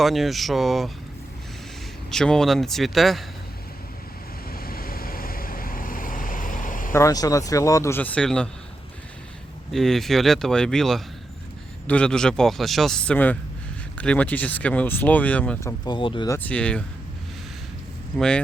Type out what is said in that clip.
Таню, що чому вона не цвіте. Раніше вона цвіла дуже сильно. І фіолетова, і біла. Дуже-дуже пахла. Зараз з цими кліматичними условиями, там, погодою, да, цією, ми